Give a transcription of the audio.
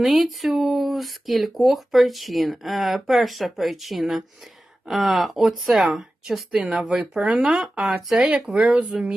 З кількох причин. Перша причина: оця частина випрана, а це, як ви розумієте,